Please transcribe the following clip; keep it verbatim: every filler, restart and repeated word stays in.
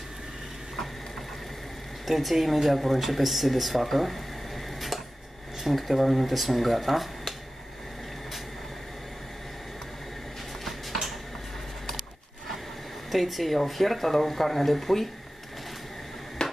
Tăiței imediat vor începe să se desfacă și în câteva minute sunt gata. Tăiței au fiert, adaug carnea de pui.